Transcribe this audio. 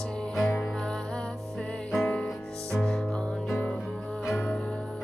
My face on your.